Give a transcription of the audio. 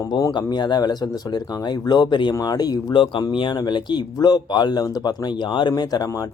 ரொம்பவும் கம்மியாக தான் விலை வந்து சொல்லியிருக்காங்க. இவ்வளோ பெரிய மாடு இவ்வளோ கம்மியான விலைக்கு இவ்வளோ பாலில் வந்து பார்த்தோம்னா யாருமே தர மாட்டாங்க.